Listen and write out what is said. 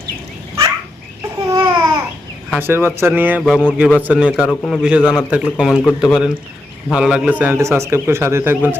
হাঁসের বাচ্চা নিয়ে বা মুরগির বাচ্চা নিয়ে কারো কোনো বিষয় জানার থাকলে কমেন্ট করতে পারেন। ভালো লাগলে চ্যানেলটি সাবস্ক্রাইব করে সাথে থাকবেন।